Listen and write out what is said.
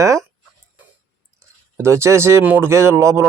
ఇది వచ్చేసి 3 కేజీల లోపల.